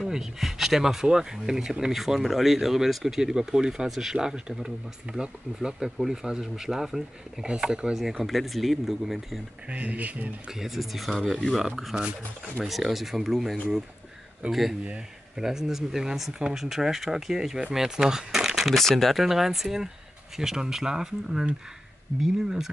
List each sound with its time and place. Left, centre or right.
0.0 s speech: centre
8.2 s speech: centre
9.7 s speech: right
10.5 s speech: centre
11.9 s speech: centre
12.6 s speech: centre
19.2 s speech: centre